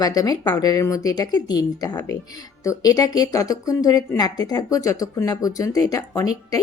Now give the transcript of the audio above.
বাদামের পাউডারের মধ্যে এটাকে দিয়ে নিতে হবে। তো এটাকে ততক্ষণ ধরে নাড়তে থাকবো যতক্ষণ না পর্যন্ত এটা অনেকটাই